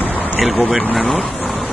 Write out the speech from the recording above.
El gobernador.